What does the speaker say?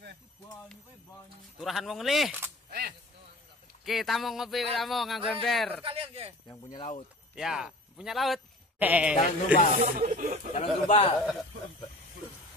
Turahan wong ngelih. Kita mau ngopi, kita mau nganggo ember. Yang punya laut. Ya, punya laut. Jalan tumbal. Jalan tumbal.